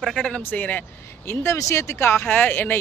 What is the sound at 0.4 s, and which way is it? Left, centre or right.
Speech, left.